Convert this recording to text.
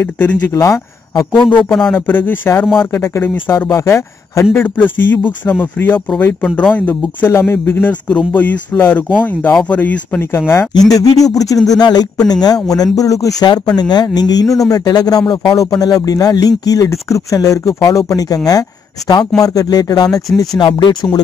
தெரிஞ்சுக்கலாம். Account open ஆன பிறகு share market academy சார்பாக 100+ இ புக்ஸ் நம்ம ஃப்ரீயா ப்ரொவைட் பண்றோம். இந்த புக்ஸ் எல்லாமே பிகினர்ஸ்க்கு ரொம்ப யூஸ்ஃபுல்லா இருக்கும். இந்த ஆஃபரை யூஸ் பண்ணிக்கோங்க. இந்த வீடியோ பிடிச்சிருந்ததுன்னா லைக் பண்ணுங்க, உங்க நண்பர்களுக்கும் ஷேர் பண்ணுங்க. நீங்க இன்னும் நம்மள டெலகிராம்ல ஃபாலோ பண்ணல அப்படின்னா லிங்க் கீழே டிஸ்கிரிப்ஷன்ல இருக்கு, ஃபாலோ பண்ணிக்கோங்க. ஸ்டாக் மார்க்கெட் ரிலேட்டடான சின்ன சின்ன அப்டேட்ஸ் உங்களுக்கு.